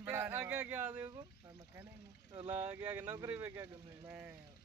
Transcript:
آ کیا آہدے اوکوں؟ میں مکینک ہوں۔ اللہ، کیا نوکری پہ کیا کرنے؟ میں۔